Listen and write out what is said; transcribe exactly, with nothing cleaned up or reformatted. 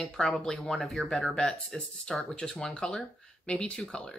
Probably one of your better bets is to start with just one color, maybe two colors.